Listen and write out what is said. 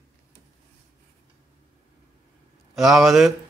அதாவது.